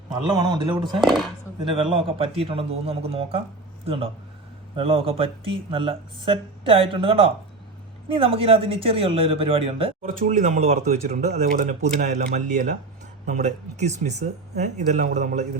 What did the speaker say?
നല്ല മണമുണ്ടല്ലേ കൂട്ടസേ? ഇതിന്റെ വെള്ളമൊക്കെ പറ്റിയിട്ടുണ്ടെന്ന് തോന്നുന്നു. നമുക്ക് നോക്കാം. ഇത് കണ്ടോ, വെള്ളമൊക്കെ പറ്റി നല്ല സെറ്റായിട്ടുണ്ട് കണ്ടോ. ഇനി നമുക്കിതിനകത്ത് ഇനി ചെറിയുള്ള ഒരു പരിപാടിയുണ്ട്. കുറച്ച് ഉള്ളി നമ്മൾ വറുത്ത് വെച്ചിട്ടുണ്ട്. അതേപോലെ തന്നെ പുതിന ഇല, മല്ലിയില, നമ്മുടെ കിസ്മിസ്, ഇതെല്ലാം കൂടെ നമ്മൾ.